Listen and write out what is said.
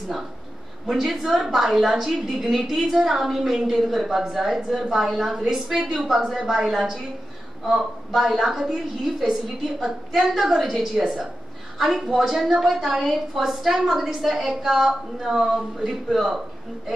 ना. म्हणजे जर बायलांची डिग्निटी जर आमी मेंटेन करपाक जाय, जर बायलांक रेस्पेद दिवपाक जाय, बायलां खातीर ही फेसिलिटी अत्यंत गरजेची आसा. आनी हो जेन्ना पळय ताणें फर्स्ट टायम म्हाका दिसता एका.